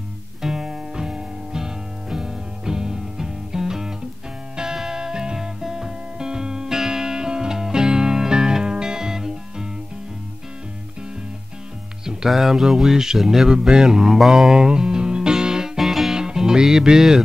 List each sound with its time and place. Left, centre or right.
0.4 s music: centre
12.0 s music: centre
12.3 s speech: centre
13.6 s speech: centre
14.3 s music: centre
16.2 s music: centre